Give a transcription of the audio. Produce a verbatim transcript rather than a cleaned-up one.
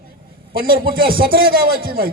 पंढरपूरच्या सतरा गावाची माहिती.